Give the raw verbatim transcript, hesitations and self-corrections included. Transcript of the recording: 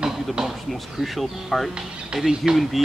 The most, most crucial part. I think human beings.